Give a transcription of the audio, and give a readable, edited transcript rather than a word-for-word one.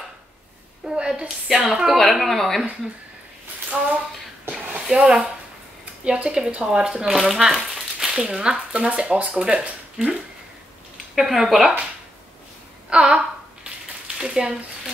Oh, är det Gärna något godare någon gång. Ja. Ja då. Jag tycker vi tar typ någon av de här pinnarna. De här ser asgoda ut. Mm. Öppnar vi båda? Ja. Vilken?